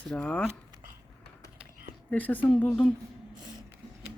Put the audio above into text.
Sıra. Yaşasın, buldum.